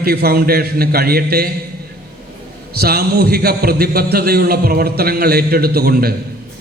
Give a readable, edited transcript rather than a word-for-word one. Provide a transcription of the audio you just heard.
ഫൗണ്ടേഷന് കഴിയട്ടെ. സാമൂഹിക പ്രതിബദ്ധതയുള്ള പ്രവർത്തനങ്ങൾ ഏറ്റെടുത്തുകൊണ്ട്.